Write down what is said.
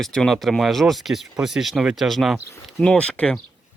Вона тримає жорсткість, просічно витяжна ножки.